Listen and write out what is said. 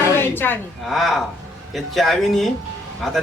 चावी. हा, या चावीनी आता.